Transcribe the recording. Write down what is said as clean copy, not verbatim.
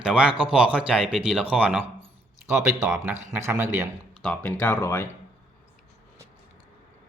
แต่ว่าก็พอเข้าใจไปทีละข้อเนาะ ก็ไปตอบนะครับนักเรียนตอบเป็น 900